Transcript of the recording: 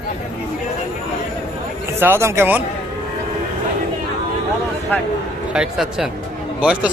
চাওয়া দাম কেমন? 60 চাচ্ছেন। বয়স তো?